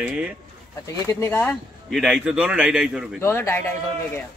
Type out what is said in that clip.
ये। अच्छा, ये कितने का है? ये 250, दोनों 250-250 रुपए। दोनों 250-250 रुपए के हैं।